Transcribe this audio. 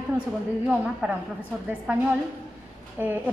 Un segundo idioma para un profesor de español.